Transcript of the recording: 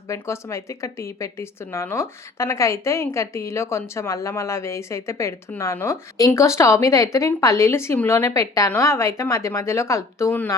Husband కోసం అయితే ఇక్కడ టీ పెట్టిస్తున్నాను. తనకైతే ఇంకా టీలో కొంచెం అల్లం అలా వేసి అయితే పెడుతున్నాను. ఇంకో స్టవ్ మీద అయితే నేను పల్లీలు సిమ్లోనే పెట్టాను. అవైతే మధ్య మధ్యలో కలుపుతూ ఉన్నాను.